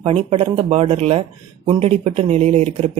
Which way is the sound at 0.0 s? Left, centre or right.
Right.